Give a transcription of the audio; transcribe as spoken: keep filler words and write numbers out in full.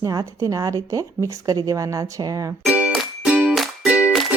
હાથથી આ રીતે મિક્સ કરી દેવાના છે.